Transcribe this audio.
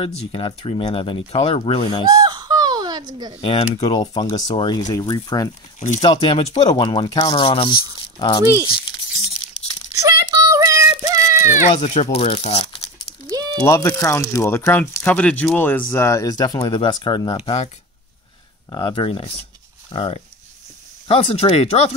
You can add 3 mana of any color. Really nice. Oh, that's good. And good old Fungusaur. He's a reprint. When he's dealt damage, put a 1/1 counter on him. Sweet. Triple rare pack! It was a triple rare pack. Yay. Love the Crown Jewel. The Crown Coveted Jewel is definitely the best card in that pack. Very nice. All right. Concentrate. Draw 3.